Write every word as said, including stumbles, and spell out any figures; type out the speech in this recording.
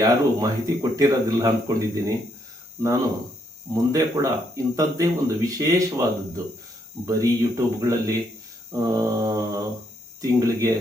ಯಾರೂ ಮಾಹಿತಿ ಕೊಟ್ಟಿರೋದಿಲ್ಲ ಅಂದ್ಕೊಂಡಿದ್ದೀನಿ. ನಾನು ಮುಂದೆ ಕೂಡ ಇಂಥದ್ದೇ ಒಂದು ವಿಶೇಷವಾದದ್ದು, ಬರೀ ಯೂಟ್ಯೂಬ್ಗಳಲ್ಲಿ ತಿಂಗಳಿಗೆ.